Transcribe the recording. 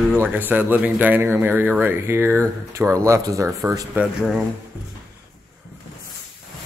Like I said, living dining room area right here. To our left is our first bedroom.